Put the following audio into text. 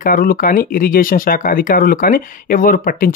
కానీ ఇరిగేషన్ శాఖ అధికారులు కానీ ఎవ్వరు పట్టించు.